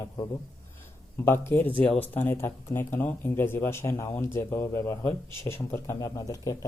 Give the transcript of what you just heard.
করব। বাক্যের যে অবস্থানে থাকুক না কেন, ইংরেজি ভাষায় নাউন যেভাবে ব্যবহার হয় সে সম্পর্কে আমি আপনাদেরকে একটা